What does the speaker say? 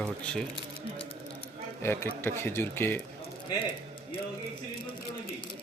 হচ্ছে এক একটা খেজুরকে।